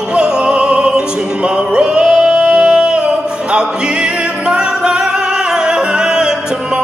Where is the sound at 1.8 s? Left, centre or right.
Centre.